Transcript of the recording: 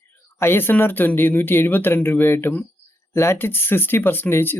ISNR 20 172 രൂപയായിട്ടും latex 60%